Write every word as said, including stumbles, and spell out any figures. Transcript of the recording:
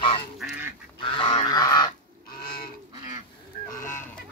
(no speech)